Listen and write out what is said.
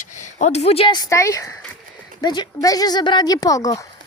O 20 będzie zebranie pogo.